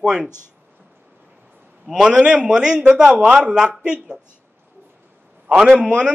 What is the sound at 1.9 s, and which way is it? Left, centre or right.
A man's voice, centre.